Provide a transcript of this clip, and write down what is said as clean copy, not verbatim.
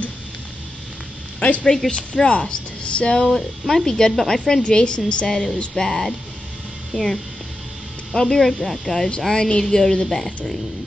Icebreaker's Frost, so it might be good, but my friend Jason said it was bad. Here, I'll be right back, guys. I need to go to the bathroom.